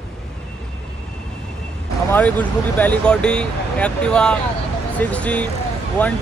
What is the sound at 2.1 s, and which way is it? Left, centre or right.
Speech, centre.